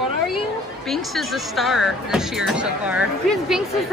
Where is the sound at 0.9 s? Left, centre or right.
Centre.